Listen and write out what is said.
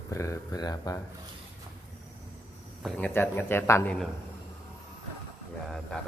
Berngecat-ngecetan ini ya. Ntar.